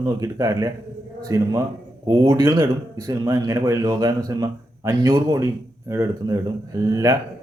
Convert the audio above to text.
നോക്കിയിട്ട് കാര്യമില്ല. സിനിമ കോടികൾ നേടും. ഈ സിനിമ എങ്ങനെ പോയാലും ലോക എന്ന സിനിമ 500 കോടിയുടെ അടുത്ത് നേടും. എല്ലാ.